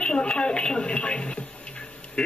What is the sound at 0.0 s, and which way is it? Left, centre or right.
A man's voice, left.